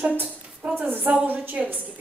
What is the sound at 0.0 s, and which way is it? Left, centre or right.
A woman's voice, right.